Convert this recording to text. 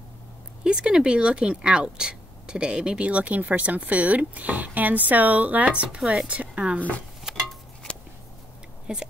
He's going to be looking out today, maybe looking for some food. And so let's put his